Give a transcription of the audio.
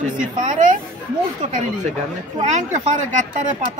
Si fare molto carinino. Può anche fare gattare patate.